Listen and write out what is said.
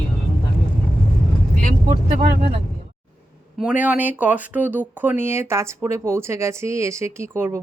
Claim করতে পারবে নাকি? মনে অনেক কষ্ট দুঃখ নিয়ে তাজপুরে পৌঁছে গেছি। এসে কি করব?